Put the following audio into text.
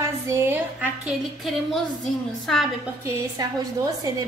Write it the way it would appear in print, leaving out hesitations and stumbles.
Fazer aquele cremosinho, sabe? Porque esse arroz doce, ele é